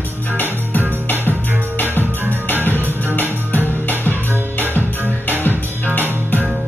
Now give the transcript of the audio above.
(no speech)